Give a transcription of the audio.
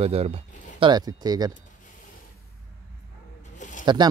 Vödörbe. De lehet, hogy téged. Tehát nem.